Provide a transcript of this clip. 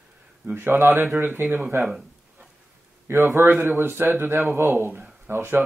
you shall not enter into the kingdom of heaven. You have heard that it was said to them of old, Thou shalt